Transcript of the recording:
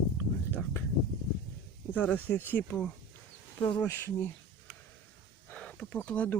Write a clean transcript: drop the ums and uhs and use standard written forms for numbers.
Ось так. Зараз я всі пророщені покладу.